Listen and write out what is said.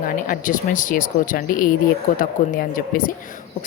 కానీ అడ్జస్ట్మెంట్స్ చేసుకోవచ్చు అండి, ఏది ఎక్కువ తక్కువ ఉంది అని చెప్పేసి.